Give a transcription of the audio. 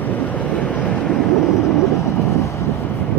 (no speech)